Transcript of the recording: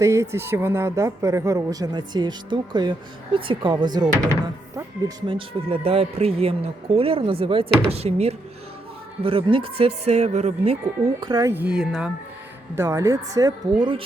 Здається, що вона, да, перегорожена цією штукою. Ну, цікаво зроблена. Так, більш-менш виглядає приємно. Колір називається кашемір. Виробник, це все виробник Україна. Далі це поруч.